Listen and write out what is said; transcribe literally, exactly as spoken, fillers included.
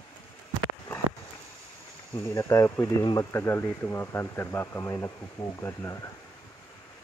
Hindi na tayo pwedeng magtagal dito mga kanter, baka may nagpupugad na.